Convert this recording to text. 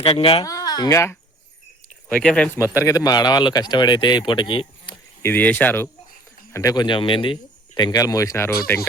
రకంగా ఇంకా okay friends, మొత్తానికి అయితే మా ఆడవాళ్ళు కష్టపడి అయితే ఈ పూటకి ఇది చేశారు. అంటే కొంచెం ఏంది టెంకాయలు మోసినారు, టెంకాయలు.